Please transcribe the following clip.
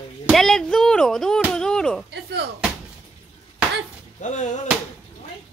Dale duro, duro, duro. Eso. Dale, dale.